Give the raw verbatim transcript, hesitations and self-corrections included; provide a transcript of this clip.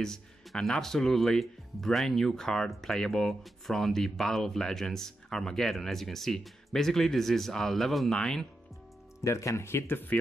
An absolutely brand new card playable from the Battle of Legends Armageddon, as you can see. Basically, this is a level nine that can hit the field.